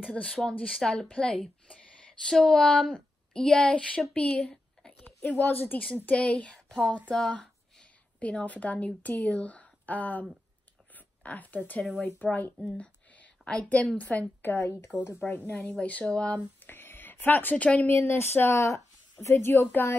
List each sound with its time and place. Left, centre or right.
0.1 s a woman's voice: centre
5.4 s a woman's voice: left
6.0 s a woman's voice: centre
12.6 s a sound: left
13.5 s a woman's voice: left
14.4 s speech: left
15.1 s a woman's voice: left
16.5 s a sound: left
17.9 s speech: left
18.6 s speech: left